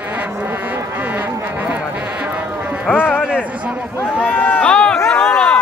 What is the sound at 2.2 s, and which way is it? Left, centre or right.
Sheep, right.